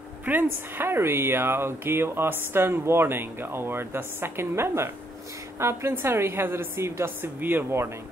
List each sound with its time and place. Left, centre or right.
0.2 s a woman's voice: right